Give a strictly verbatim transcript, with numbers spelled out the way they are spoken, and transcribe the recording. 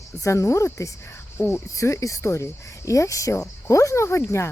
Зануритись у цю історію. І якщо кожного дня